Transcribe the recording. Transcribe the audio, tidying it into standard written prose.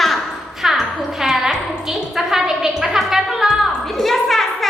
ค่ะครูแคร์และครูกิ๊กจะพาเด็กๆมาทำการทดลอง วิทยาศาสตร์แส